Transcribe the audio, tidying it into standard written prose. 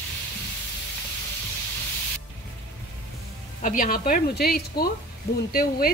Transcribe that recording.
अब यहाँ पर मुझे इसको भूनते हुए